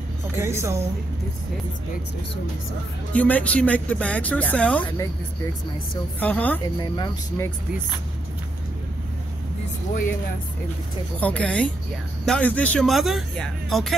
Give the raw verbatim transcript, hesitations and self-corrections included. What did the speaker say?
Okay, so this, these bags also myself. You make she make the bags herself? Yeah, I make these bags myself. Uh-huh. And my mom, she makes this these wall hangers and the table. Okay. Yeah. Now, is this your mother? Yeah. Okay.